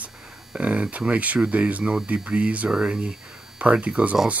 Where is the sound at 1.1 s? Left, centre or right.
Right.